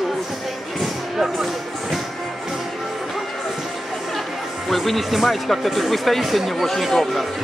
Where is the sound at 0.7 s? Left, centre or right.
Centre.